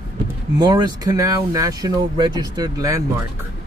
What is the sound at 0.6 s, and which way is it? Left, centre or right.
Speech, centre.